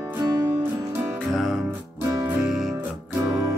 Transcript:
Come with me, a go.